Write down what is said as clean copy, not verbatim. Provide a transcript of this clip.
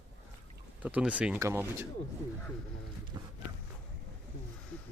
Та то не синька, мабуть. Ну, синька маленька.